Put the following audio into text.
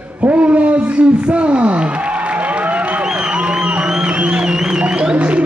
Horaz İhsan.